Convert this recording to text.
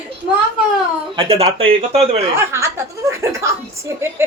মামা। আচ্ছা, দাঁতটা ইয়ে করতে হতে পারে। আমার হাত এত কাঁপছে।